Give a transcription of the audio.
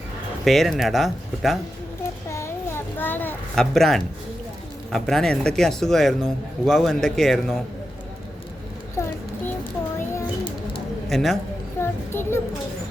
പേരെന്നാടാ കുട്ടാ? അബ്രാൻ. അബ്രാൻ എന്തൊക്കെ അസുഖമായിരുന്നു? ഉവാവ് എന്തൊക്കെയായിരുന്നു? എന്നാ?